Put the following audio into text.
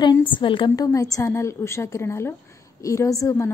Friends, welcome to my channel Usha Kiranalu. ఈరోజు మనం